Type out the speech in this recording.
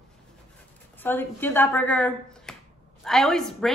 So I give that burger, I always